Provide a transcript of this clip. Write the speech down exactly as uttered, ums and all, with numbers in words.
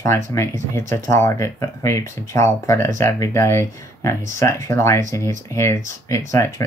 Trying to make his kids a target for creeps and child predators every day. You know, he's sexualizing his kids, et cetera.